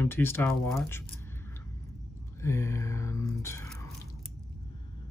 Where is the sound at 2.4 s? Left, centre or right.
Centre.